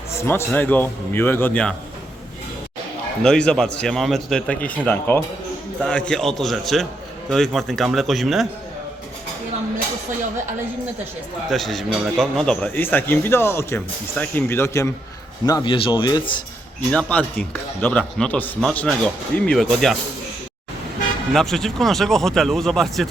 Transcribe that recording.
Smacznego, miłego dnia. No i zobaczcie, mamy tutaj takie śniadanko. Takie oto rzeczy. To jest, Martynka, mleko zimne? Ja mam mleko sojowe, ale zimne też jest. Też jest zimne mleko. No dobra, i z takim widokiem. I z takim widokiem na wieżowiec i na parking. Dobra, no to smacznego i miłego dnia. Naprzeciwko naszego hotelu, zobaczcie,